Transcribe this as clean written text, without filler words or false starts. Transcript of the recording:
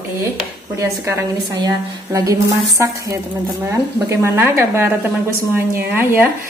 Kemudian sekarang ini saya lagi memasak ya teman-teman. Bagaimana kabar temanku semuanya ya?